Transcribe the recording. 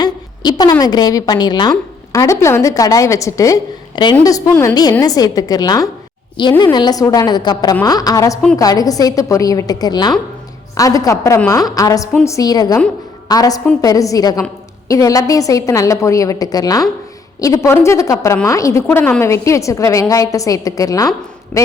இப்போ நம்ம கிரேவி பண்ணிடலாம். அடுப்பில் வந்து கடாய் வச்சுட்டு 2 ஸ்பூன் வந்து எண்ணெய் சேர்த்துக்கிடலாம். எண்ணெய் நல்லா சூடானதுக்கப்புறமா அரை ஸ்பூன் கடுகு சேர்த்து பொரிய விட்டுக்கிடலாம். அதுக்கப்புறமா அரை ஸ்பூன் சீரகம், அரை ஸ்பூன் பெருசீரகம், இது எல்லாத்தையும் சேர்த்து நல்லா பொரிய விட்டுக்கிடலாம். இது பொரிஞ்சதுக்கப்புறமா இது கூட நம்ம வெட்டி வச்சுருக்கிற வெங்காயத்தை சேர்த்துக்கிடலாம்.